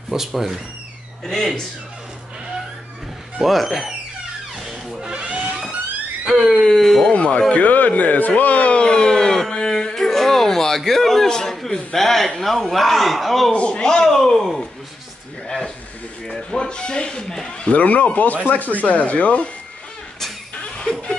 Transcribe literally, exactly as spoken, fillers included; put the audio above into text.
What spider? It is. What? Hey. Oh my goodness. Whoa. Oh my goodness. Oh, look who's back. No way. Oh, oh. Your ass, you forget your ass. What's shaking, man? Let him know. Post flex his ass, yo.